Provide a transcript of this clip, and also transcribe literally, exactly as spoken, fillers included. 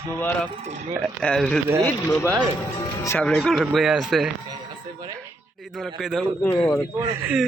মুবারক। ঈদ মুবারক। সামনে কটক ভাই আছে। ঈদ মোবারক কই দাও।